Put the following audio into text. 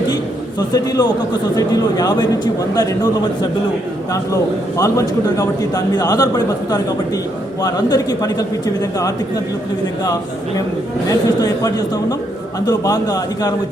సొసైటీలో ఒక్కొక్క సొసైటీలో 50 నుంచి 100, 200 మంది సభ్యులు దాంట్లో పాల్పంచుకుంటారు కాబట్టి, దాని మీద ఆధారపడి బతుకుతారు కాబట్టి వారందరికీ పని కల్పించే విధంగా, ఆర్థికంగా నిలుపుకునే విధంగా మేము మేనిఫెస్టో ఏర్పాటు చేస్తూ ఉన్నాం. అందులో భాగంగా అధికారం.